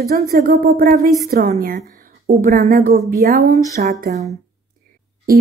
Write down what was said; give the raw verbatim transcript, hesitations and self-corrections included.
Siedzącego po prawej stronie, ubranego w białą szatę. I.